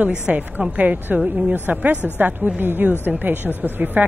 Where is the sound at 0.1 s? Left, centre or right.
Centre.